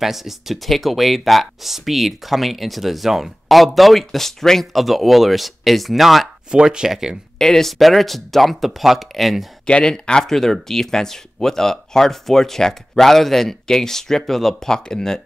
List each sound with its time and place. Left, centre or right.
0.0 s speech: centre
6.5 s speech: centre
7.3 s speech: centre
9.7 s speech: centre